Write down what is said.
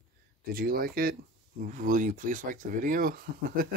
Did you like it? Will you please like the video?